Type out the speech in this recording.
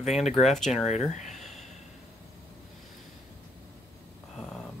Van de Graaff generator.